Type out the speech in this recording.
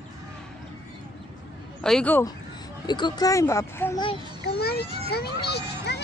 Oh, you go. You go climb up. Come on, come on, come on.